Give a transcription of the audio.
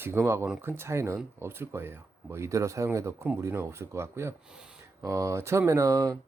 지금하고는 큰 차이는 없을 거예요. 뭐 이대로 사용해도 큰 무리는 없을 것 같고요. 처음에는